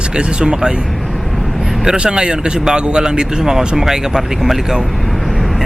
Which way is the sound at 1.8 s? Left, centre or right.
Centre.